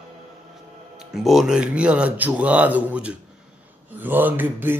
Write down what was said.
Buono, il Milan ha giocato come anche bene.